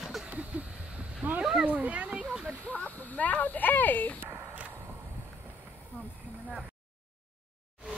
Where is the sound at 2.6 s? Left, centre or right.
Left.